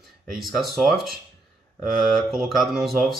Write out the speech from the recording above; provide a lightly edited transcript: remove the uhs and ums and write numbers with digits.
É isca soft, colocado no anzol.